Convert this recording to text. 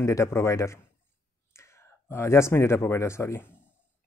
Data provider, Jasmine data provider, sorry.